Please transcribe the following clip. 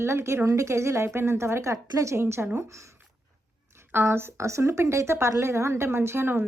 పిల్లలకి 2 కేజీలు అయిపోయినంత వరకు అట్లే చేయించాను. సున్నిపిండి అయితే పర్లేదు, అంటే మంచిగానే ఉంది.